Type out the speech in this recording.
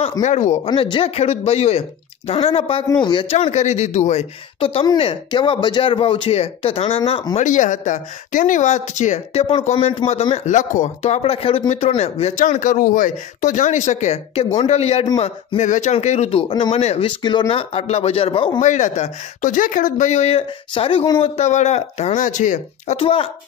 મેળવો અને જે ખેડૂત ભાઈઓએ ધાણાના પાકનું વેચાણ કરી દીધું હોય તો તમને કેવા બજાર ભાવ છે તે ધાણાના મળ્યા હતા તેની વાત છે તે પણ કોમેન્ટમાં તમે લખો, તો આપણા ખેડૂત મિત્રોને વેચાણ કરવું હોય તો જાણી શકે કે ગોંડલ યાર્ડમાં મેં વેચાણ કર્યું હતું અને મને 20 કિલોના આટલા બજાર ભાવ મળ્યા હતા. તો જે ખેડૂત ભાઈઓએ સારી ગુણવત્તાવાળા ધાણા છે અથવા